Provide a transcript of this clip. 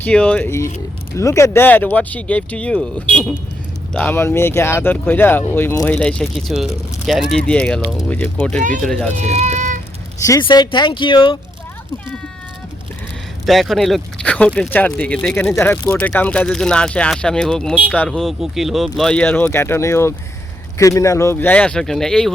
You. Look at that, what she gave to you. তো আমার মেয়েকে আদর কইরা ওই মহিলা এসে কিছু ক্যান্ডি দিয়ে গেল। ওই যে কোর্টের ভিতরে যাচ্ছে। She said thank you. তো এখন এলো কোর্টের চারদিকে। তো এখানে যারা কোর্টে কাম কাজের জন্য আসে, আসামি হোক, মুক্তার হোক, উকিল হোক, লয়ার হোক, অ্যাটর্নি হোক, ক্রিমিনাল হোক, যাই আসুক না, এই।